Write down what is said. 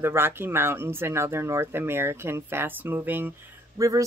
The Rocky Mountains and other North American fast-moving rivers.